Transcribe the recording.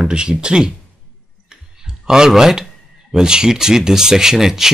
To sheet 3. Alright, well, sheet 3, this section has